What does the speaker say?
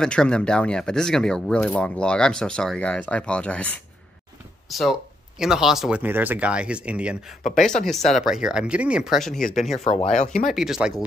Haven't trimmed them down yet, but this is going to be a really long vlog. I'm so sorry, guys. I apologize. So in the hostel with me, there's a guy. He's Indian, but based on his setup right here, I'm getting the impression he has been here for a while. He might be just like